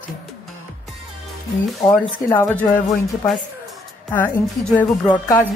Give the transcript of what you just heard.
और इसके अलावा जो है वो इनके पास इनकी जो है वो ब्रॉडकास्ट।